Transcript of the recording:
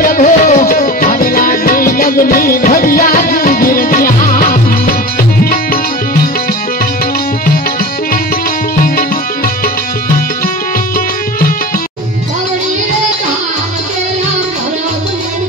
પ્રભુ લાગી લગ્ની ભરિયા.